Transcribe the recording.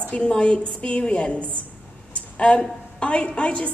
Been my experience. I just